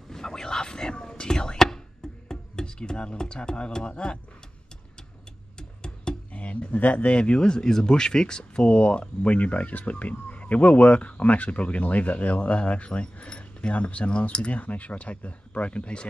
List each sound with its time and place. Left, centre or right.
0.1 s whispering: centre
2.2 s speech: centre
5.6 s a sound: centre
6.3 s speech: left